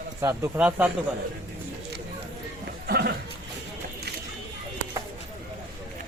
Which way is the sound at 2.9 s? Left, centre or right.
Right.